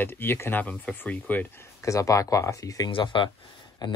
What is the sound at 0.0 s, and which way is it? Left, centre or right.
Speech, left.